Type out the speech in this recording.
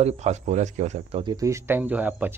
Phosphorus की आवश्यकता होती है। तो इस टाइम जो है आप